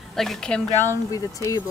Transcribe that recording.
Like a campground with a table.